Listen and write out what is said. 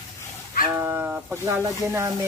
Paglalagyan namin.